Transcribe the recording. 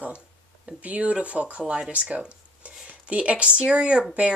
A beautiful kaleidoscope. The exterior